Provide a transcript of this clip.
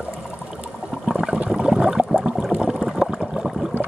(no speech)